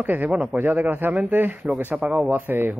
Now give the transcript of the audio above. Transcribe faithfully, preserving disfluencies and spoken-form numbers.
Que dice, bueno, pues ya desgraciadamente lo que se ha pagado hace.